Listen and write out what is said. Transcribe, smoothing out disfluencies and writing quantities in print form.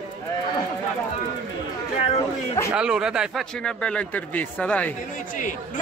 Allora dai, facci una bella intervista, dai. Luigi.